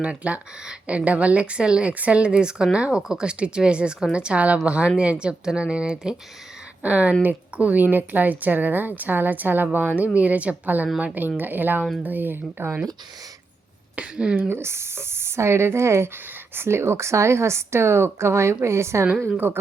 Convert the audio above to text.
అట్లా XXL XL తీసుకున్నా, ఒక్కొక్క స్టిచ్ వేసేసుకున్నా, చాలా బాగుంది అని చెప్తున్నా నేనైతే. నెక్కు వీనెక్లా ఇచ్చారు కదా, చాలా చాలా బాగుంది. మీరే చెప్పాలన్నమాట ఇంకా ఎలా ఉందో ఏంటో అని. సైడ్ అయితే ఒకసారి ఫస్ట్ ఒక వైపు వేసాను, ఇంకొక.